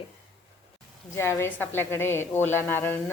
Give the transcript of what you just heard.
ज्यावेळेस आपल्याकडे ओला नारळ.